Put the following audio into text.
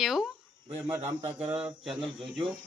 એવું. ભાઈ, અમારે રામટાકર ચેનલ જોજો.